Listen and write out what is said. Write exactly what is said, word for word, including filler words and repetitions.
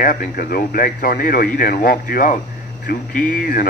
Happened, 'cause old Black Tornado, he done walked you out. Two keys and